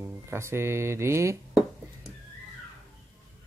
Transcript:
Kasih di.